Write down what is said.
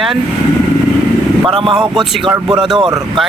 Yan. Para mahugot si carburetor. Kahit